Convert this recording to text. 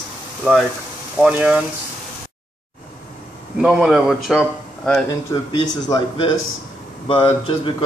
like onions. Normally I would chop into pieces like this, but just because